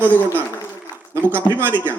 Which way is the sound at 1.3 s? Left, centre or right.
Right.